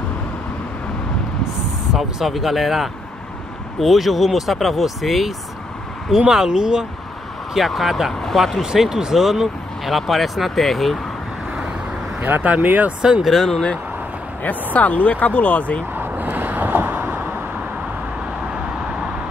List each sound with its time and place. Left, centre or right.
2.0 s speech: centre
7.5 s speech: centre
8.1 s speech: centre
8.7 s speech: centre
12.2 s speech: right
13.2 s speech: centre
13.5 s speech: centre
14.4 s speech: left
15.9 s vehicle: right